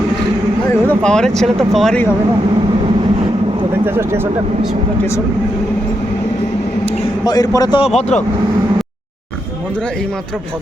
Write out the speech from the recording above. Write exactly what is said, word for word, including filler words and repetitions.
আরে ও তো পাওয়ারের ছেলে, তো পাওয়ারই হবে না। তো দেখতে পাচ্ছ স্টেশনটা খুবই সুন্দর স্টেশন। ও, এরপরে তো ভদ্রক। বন্ধুরা, এইমাত্র।